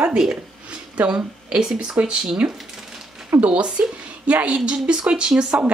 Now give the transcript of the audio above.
Geladeira. Então, esse biscoitinho doce. E aí, de biscoitinho salgado,